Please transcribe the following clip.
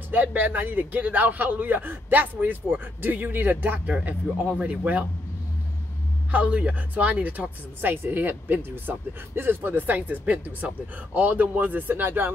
That bad and I need to get it out. Hallelujah. That's what it's for. Do you need a doctor if you're already well? Hallelujah. So I need to talk to some saints that have been through something. This is for the saints that's been through something. All the ones that sitting out there.